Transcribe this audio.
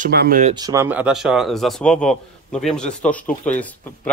Trzymamy Adasia za słowo. No wiem, że 100 sztuk to jest